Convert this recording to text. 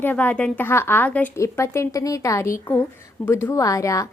ವಾರವಾದಂತಹ August 28ನೇ ತಾರೀಕು ಬುಧವಾರ.